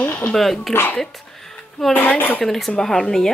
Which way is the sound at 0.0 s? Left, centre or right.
Left.